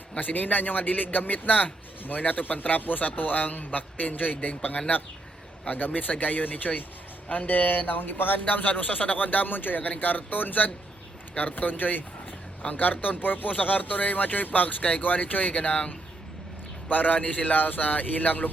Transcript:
Nga sinina nyo nga dili gamit na. Mo na to pantrapo sa ato ang baktin, Choy, dayng panganak. Gamit sa gayon ni Choy. And then akong gipangandam sa usa sa akong andamon, Choy, ang kaning karton sad. Karton, Choy. Ang karton, purpose sa karton ay mga Choy Pax kay kuan ni Choy, kanang para ni sila sa ilang.